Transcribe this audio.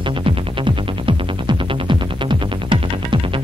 (no speech)